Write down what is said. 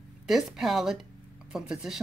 This palette from Physicians